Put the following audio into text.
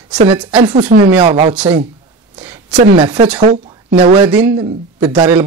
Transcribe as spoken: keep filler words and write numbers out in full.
سنة ألف وثمانمائة وأربعة وتسعين. تم فتح نواد بالدار.